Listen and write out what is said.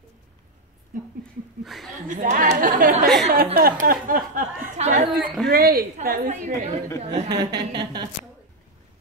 That was great. That was great.